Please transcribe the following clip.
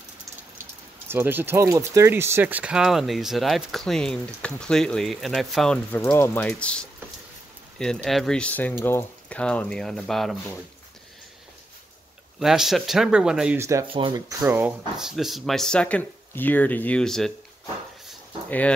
So there's a total of 36 colonies that I've cleaned completely, and I found Varroa mites in every single colony on the bottom board. Last September when I used that Formic Pro, this is my second year to use it, and